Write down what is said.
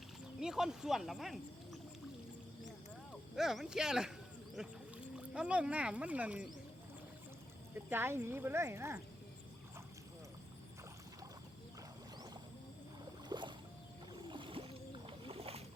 มีคนส่วนละมั้ง เออ มันแค่ละ เอาลงน้ำมันนั่น กระจายหนีไปเลยนะ